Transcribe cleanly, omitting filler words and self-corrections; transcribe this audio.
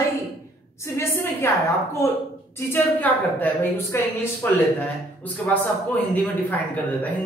भाई सीबीएसई में क्या है, आपको टीचर क्या करता है भाई, उसका इंग्लिश पढ़ लेता है, उसके बाद से आपको हिंदी में डिफाइन कर देता है।